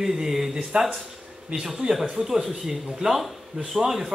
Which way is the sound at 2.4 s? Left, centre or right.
Centre.